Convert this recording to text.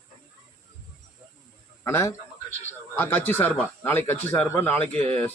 அண்ணா, கட்சி சார்பா நாளைக்கு, கட்சி சார்பா நாளைக்கு.